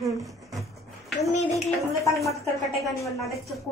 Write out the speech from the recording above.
Mummy देख लो। मुझे तंग मत कर, कटेगा नहीं वरना देख।